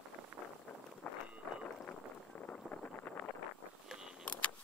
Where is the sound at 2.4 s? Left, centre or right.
Left.